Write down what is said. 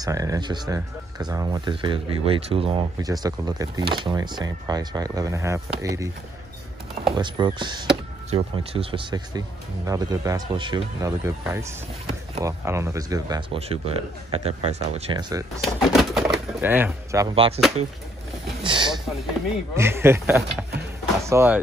Something interesting, because I don't want this video to be way too long. We just took a look at these joints, same price, right? 11.5 for 80. Westbrooks, 0.2s for 60. Another good basketball shoe, another good price. Well, I don't know if it's a good basketball shoe, but at that price, I would chance it. Damn, dropping boxes too? Trying to get me, bro. I saw it.